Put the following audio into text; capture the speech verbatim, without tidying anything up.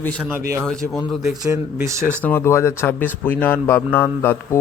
বিছানা দেওয়া হয়েছে বন্ধু, দেখছেন বিশ্ব ইজতেমা দু হাজার ছাব্বিশ, পুইনান, বাবনান, দাদপুর।